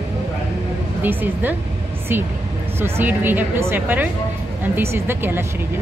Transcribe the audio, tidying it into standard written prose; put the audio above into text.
This is the seed. So seed we have to separate, and this is the callus region.